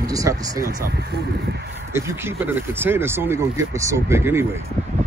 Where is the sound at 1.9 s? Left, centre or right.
Centre.